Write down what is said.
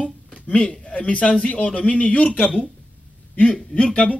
Mi sansi oɗo, mini yurkabu, yurkabu.